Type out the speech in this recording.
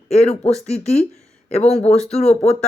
এর উপস্থিতি এবং বস্তুর ওপর।